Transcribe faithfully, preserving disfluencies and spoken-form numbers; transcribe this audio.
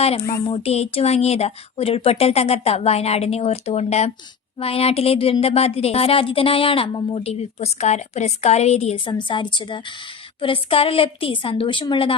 മമ്മൂട്ടി ഏറ്റുവാങ്ങിയത് ഉരുൾപൊട്ടൽ തകർത്ത വയനാടിനെ ഓർത്തുകൊണ്ട്. വയനാട്ടിലെ ദുരന്തബാധിതരെ വികാരാധീനനായാണ് മമ്മൂട്ടി പുരസ്കാര പുരസ്കാരവേദിയിൽ സംസാരിച്ചത്. പുരസ്കാരലബ്ധി സന്തോഷമുള്ളതാണ്.